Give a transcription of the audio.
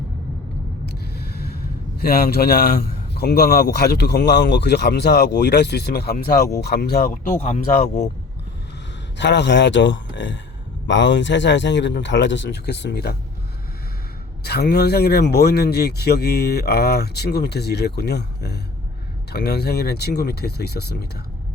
그냥 저냥 건강하고 가족도 건강한 거 그저 감사하고 일할 수 있으면 감사하고 감사하고 또 감사하고 살아가야죠. 예. 43살 생일은 좀 달라졌으면 좋겠습니다. 작년 생일엔 뭐 했는지 기억이, 아, 친구 밑에서 일을 했군요. 예. 작년 생일엔 친구 밑에서 있었습니다.